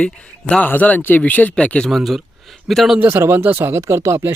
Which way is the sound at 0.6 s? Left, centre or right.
Left.